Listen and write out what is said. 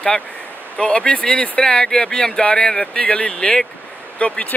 ठाक। तो अभी सीन इस तरह है कि अभी हम जा रहे हैं रत्ती गली लेक। तो पीछे।